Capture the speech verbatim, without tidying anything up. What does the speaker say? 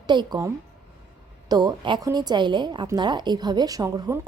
কম। তো এখনই চাইলে আপনারা এইভাবে সংগ্রহণ।